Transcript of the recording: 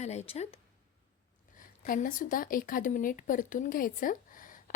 घालायच्यात. त्यांनासुद्धा एखाद मिनिट परतून घ्यायचं.